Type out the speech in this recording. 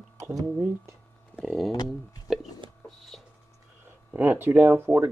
Tyreek, and Bates. All right, 2 down, 4 to